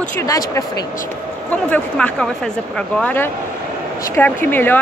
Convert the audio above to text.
Continuidade pra frente. Vamos ver o que o Marcão vai fazer por agora. Espero que melhore.